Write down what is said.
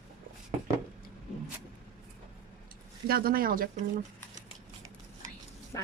Bir de Adana'ya alacaktım bunu.